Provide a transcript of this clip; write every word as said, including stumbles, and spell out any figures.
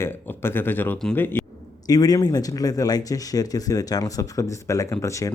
ఉత్పత్తి అయితే జరుగుతుంది. ఈ వీడియో మీకు నచ్చినట్లయితే లైక్ చేసి, షేర్ చేసి, ఛానల్ సబ్స్క్రైబ్ చేసి bell icon press చేయండి.